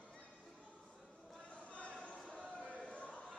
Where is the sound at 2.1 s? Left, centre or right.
Centre.